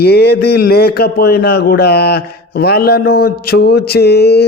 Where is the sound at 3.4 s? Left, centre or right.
Left.